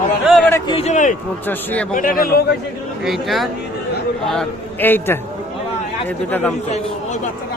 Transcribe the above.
85 এবং 89। এইটা আর এইটা, এই দুটা দাম চলছে।